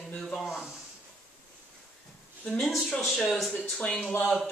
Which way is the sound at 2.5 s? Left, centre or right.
Centre.